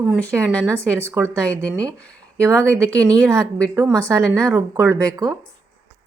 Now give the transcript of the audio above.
ಹುಣಸೆ ಹಣ್ಣನ್ನು ಸೇರಿಸ್ಕೊಳ್ತಾ ಇದ್ದೀನಿ. ಇವಾಗ ಇದಕ್ಕೆ ನೀರು ಹಾಕಿಬಿಟ್ಟು ಮಸಾಲೆನ ರುಬ್ಕೊಳ್ಬೇಕು.